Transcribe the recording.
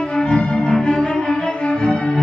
(no speech)